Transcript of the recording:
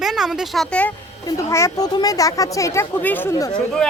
আমাদের সাথে কিন্তু ভাইয়া প্রথমে দেখাচ্ছে, এটা খুবই সুন্দর। শুধু।